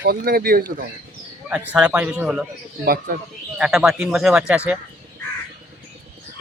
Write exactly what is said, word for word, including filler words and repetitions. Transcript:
কতদিন আগে বিয়ে হয়েছিল তোমার? আর সাড়ে পাঁচ বছর হলো। বাচ্চা? একটা বা তিন বছরের বাচ্চা আছে।